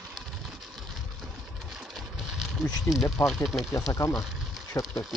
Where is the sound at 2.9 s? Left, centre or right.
Centre.